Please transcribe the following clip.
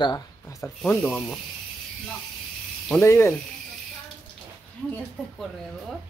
Hasta el fondo, vamos. No. ¿Dónde viven? En este corredor.